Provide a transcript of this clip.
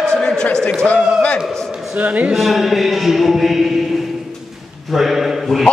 It's an interesting turn of events. It certainly is. The man against you will be Drake Williams.